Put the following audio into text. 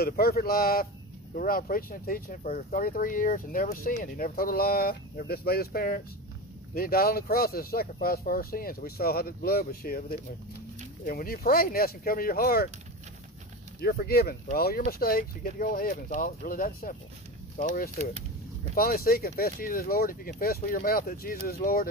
Lived a perfect life, go around preaching and teaching for 33 years and never sinned. He never told a lie, never disobeyed his parents. Then he died on the cross as a sacrifice for our sins. We saw how the blood was shed, didn't we? And when you pray and ask him to come to your heart, you're forgiven for all your mistakes. You get to go to heaven. It's all really that simple. That's all there is to it. And finally, C, confess Jesus is Lord. If you confess with your mouth that Jesus is Lord